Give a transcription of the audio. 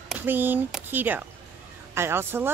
Clean keto. I also love